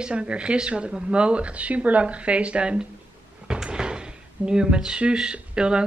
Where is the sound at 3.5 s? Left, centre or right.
Centre.